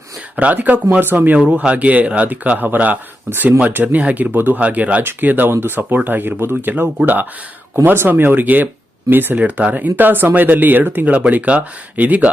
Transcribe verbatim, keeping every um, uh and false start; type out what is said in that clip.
ರಾಧಿಕಾ ಕುಮಾರಸ್ವಾಮಿ ಅವರು ಹಾಗೆ ರಾಧಿಕಾ ಅವರ ಒಂದು ಸಿನಿಮಾ ಜರ್ನಿ ಆಗಿರ್ಬೋದು, ಹಾಗೆ ರಾಜಕೀಯದ ಒಂದು ಸಪೋರ್ಟ್ ಆಗಿರ್ಬೋದು, ಎಲ್ಲವೂ ಕೂಡ ಕುಮಾರಸ್ವಾಮಿ ಅವರಿಗೆ ಮೀಸಲಿಡ್ತಾರೆ. ಇಂತಹ ಸಮಯದಲ್ಲಿ ಎರಡು ತಿಂಗಳ ಬಳಿಕ ಇದೀಗ.